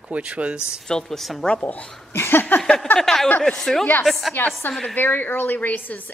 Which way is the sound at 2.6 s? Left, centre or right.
Centre.